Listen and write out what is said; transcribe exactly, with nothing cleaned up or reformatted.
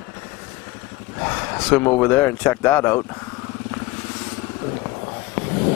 Swim over there and check that out.